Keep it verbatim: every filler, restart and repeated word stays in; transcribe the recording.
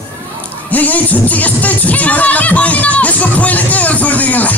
यो यही छुच्ची, यस्तै छुच्ची भएर यसलाई पोइ, यसको पहिले के गरेर छोडिदिएको यसलाई।